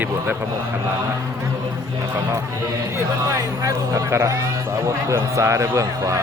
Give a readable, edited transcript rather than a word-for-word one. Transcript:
บุตรและพระโมคคัลลานะ นะครับเนาะ อัครสาวกเบื้องซ้ายและเบื้องขวา